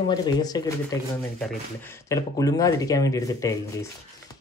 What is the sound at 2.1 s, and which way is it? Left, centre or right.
Speech, centre.